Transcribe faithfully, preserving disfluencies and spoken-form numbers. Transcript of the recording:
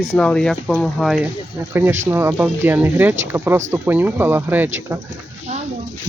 Знали, як допомагає. Звісно, обалденний. Гречка, просто понюхала, гречка.